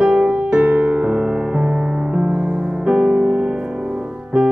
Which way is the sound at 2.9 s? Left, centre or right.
Centre.